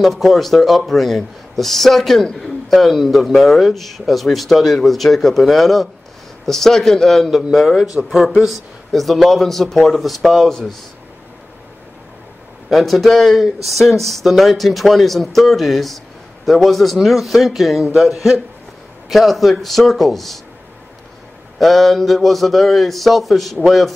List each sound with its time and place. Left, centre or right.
0.0 s speech: centre
12.6 s speech: centre
21.5 s speech: centre